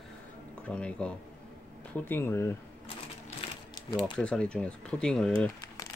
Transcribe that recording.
그러면 이거 푸딩을, 요 액세서리 중에서 푸딩을.